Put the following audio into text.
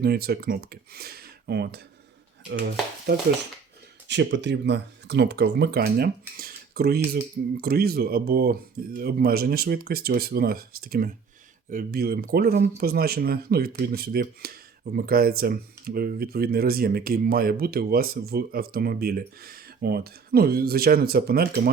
З'єднуються кнопки. От. Також ще потрібна кнопка вмикання круїзу або обмеження швидкості. Ось вона з таким білим кольором позначена. Ну, відповідно, сюди вмикається відповідний роз'єм, який має бути у вас в автомобілі. От. Ну, звичайно, ця панелька має.